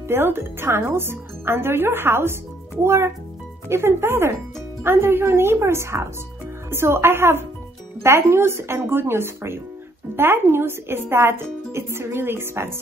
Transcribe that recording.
Build tunnels under your house, or even better, under your neighbor's house. So I have bad news and good news for you. Bad news is that it's really expensive.